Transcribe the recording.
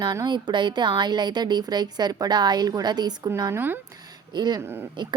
ఇప్పుడైతే ఆయిల్ అయితే డీప్ ఫ్రైకి సరిపడా ఆయిల్ కూడా తీసుకున్నాను. ఇక్కడ.